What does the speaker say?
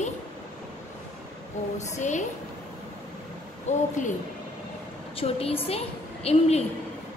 ओ से ओखली, छोटी से इमली।